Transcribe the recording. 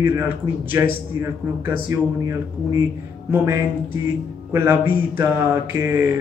In alcuni gesti, in alcune occasioni, in alcuni momenti, quella vita che